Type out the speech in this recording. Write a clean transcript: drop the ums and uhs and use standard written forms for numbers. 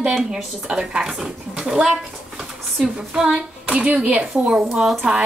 Then here's just other packs that you can collect. Super fun. You do get 4 wall ties.